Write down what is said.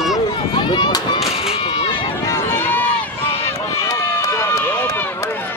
Looks like lane 3 from Richmond. Coming up, got Walton in lane.